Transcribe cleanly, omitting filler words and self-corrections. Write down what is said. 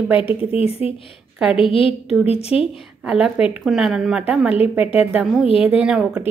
బయటికి తీసి కడిగి తుడిచి అలా పెట్టుకున్నాను అనమాట. మళ్ళీ పెట్టేద్దాము, ఏదైనా ఒకటి.